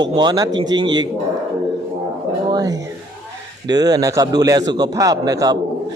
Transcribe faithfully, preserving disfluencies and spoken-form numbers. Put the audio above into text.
หมอนัดจริง ๆ อีก โอ้ย เด้อนะครับ ดูแลสุขภาพนะครับ